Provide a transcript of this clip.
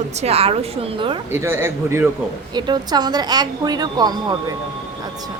হচ্ছে আরো সুন্দর। এটা এক ভরিরও কম। এটা হচ্ছে আমাদের এক ভরিরও কম হবে। আচ্ছা।